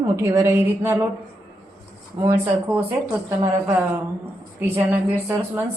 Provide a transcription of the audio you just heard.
મુઠ્ઠી વરાય એ રીતના લોટ મોણ સરખો હશે તો તમારા પીઝાના બેડ સરસ બનશે.